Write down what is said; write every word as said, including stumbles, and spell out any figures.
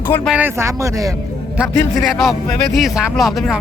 คนไปในสามหมื่นเนี่ยทับทิมสิเรนออกเวทีสามรอบนะพี่น้อง